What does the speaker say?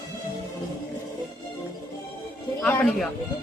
Of பண்ணிக்கோ.